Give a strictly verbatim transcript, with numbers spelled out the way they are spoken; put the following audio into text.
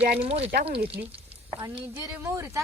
आणि मोहरी टाकून घेतली. आणि जिरे मोहरी.